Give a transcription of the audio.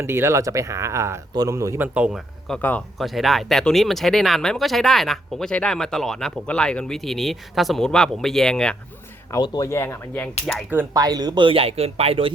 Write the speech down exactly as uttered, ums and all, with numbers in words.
ดีแล้วเราจะไปหาอ่าตัวนมหนูที่มันตรงอ่ะก็ก็ก็ใช้ได้ แต่ตัวนี้มันใช้ได้นานไหมมันก็ใช้ได้นะ ผมก็ใช้ได้มาตลอดนะ ผมก็ไล่กันวิธีนี้ ถ้าสมมติว่าผมไปแยงเนี่ย เอาตัวแยงอ่ะมันแยงใหญ่เกินไปหรือเบอร์ใหญ่เกินไปโดย